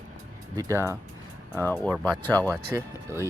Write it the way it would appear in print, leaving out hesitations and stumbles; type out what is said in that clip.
দুইটা ওর বাচ্চাও আছে। ওই।